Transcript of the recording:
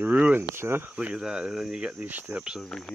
Ruins, huh? Look at that. And then you got these steps over here.